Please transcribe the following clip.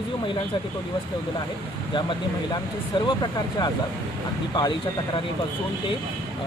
महिलांसाठी तो दिवस ठेवलेला आहे, ज्यामध्ये महिलांचे सर्व प्रकारचे आजार, अगदी पाळीच्या तक्रारीपासून ते